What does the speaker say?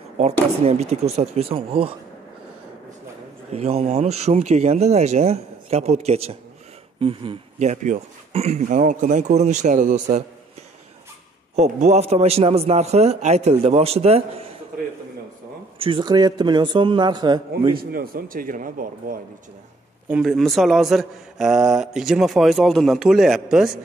Orqasini ham bitta ko'rsatib qo'ysam, oh. Yomoni shum kelganda даже kapotgacha. Gap yo'q. Mana orqadan ko'rinishlari, do'stlar. Xo'p, bu avtomashinamiz narxi aytildi boshida. 347 million so'm. 347 million so'm narxi. 15 million so'm chegirma bor bu oyning ichida. Misol hozir 20% oldindan to'layapmiz.